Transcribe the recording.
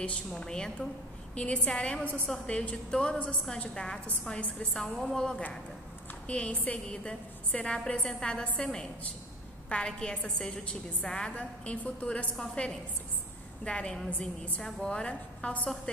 Neste momento, iniciaremos o sorteio de todos os candidatos com a inscrição homologada e, em seguida, será apresentada a semente, para que essa seja utilizada em futuras conferências. Daremos início agora ao sorteio.